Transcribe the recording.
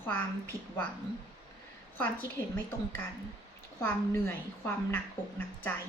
ความผิดหวัง ความคิดเห็นไม่ตรงกัน ความเหนื่อย ความหนักอกหนักใจ